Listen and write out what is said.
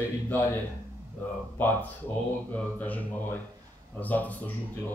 I dalje pad ovog, kažem, zlatnasto žutilo.